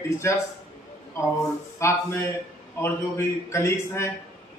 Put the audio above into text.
Teachers और साथ में और जो भी कलीग्स हैं।